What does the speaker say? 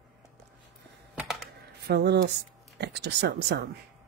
For a little extra something something.